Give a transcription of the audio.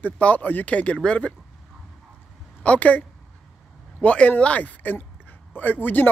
The thought, or you can't get rid of it. Okay. Well, in life, and